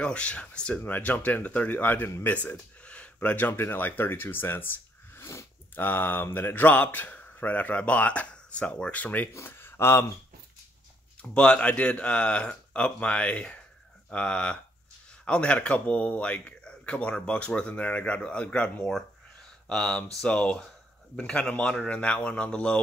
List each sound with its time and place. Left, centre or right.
0.0 s a man's voice: centre; by 5.5 s left
5.8 s a man's voice: left
9.3 s speech: left
11.3 s speech: centre